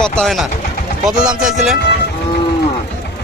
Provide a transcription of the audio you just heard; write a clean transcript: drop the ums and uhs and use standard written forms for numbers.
কথা হয় না। কত দাম চাইছিলেন?